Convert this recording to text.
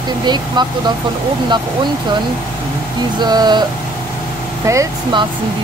Den Weg macht oder von oben nach unten, diese Felsmassen, die